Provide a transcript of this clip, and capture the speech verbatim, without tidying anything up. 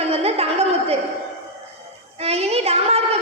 வந்து தங்கமுத்து. அஹ் இனி டாமார்க்க.